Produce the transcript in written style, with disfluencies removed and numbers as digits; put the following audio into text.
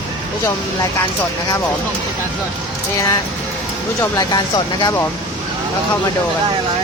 ผู้ชมรายการสดนะครับผม นี่ฮะ ผู้ชมรายการสดนะครับผมก็เข้ามาดูกัน